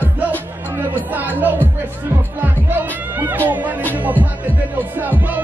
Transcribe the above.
No, I'm never silo, fresh to my fly clothes. With more money in my pocket than El Chapo.